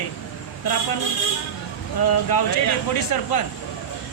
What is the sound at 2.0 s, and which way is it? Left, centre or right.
Speech, left.